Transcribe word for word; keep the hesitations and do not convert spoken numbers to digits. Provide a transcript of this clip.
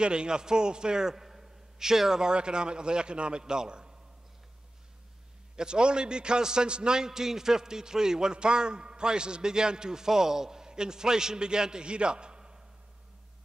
Getting a full fair share of our economic, of the economic dollar. It's only because since nineteen fifty-three, when farm prices began to fall, inflation began to heat up.